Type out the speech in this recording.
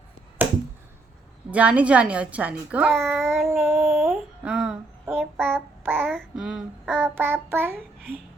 Johnny Johnny వచ్చా నీకు? ఆ. Papa. Papa.